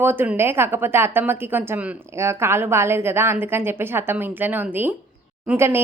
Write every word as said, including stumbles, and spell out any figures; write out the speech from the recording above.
పోతుండే. కాకపోతే అత్తమ్మకి కొంచెం కాలు బాగాలేదు కదా, అందుకని చెప్పేసి అత్తమ్మ ఇంట్లోనే ఉంది. ఇంకా.